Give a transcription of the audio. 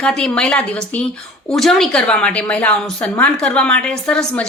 ખાતે મહિલા દિવસની ઉજવણી કરવા માટે, મહિલાઓનું સન્માન કરવા માટે સરસ મજા.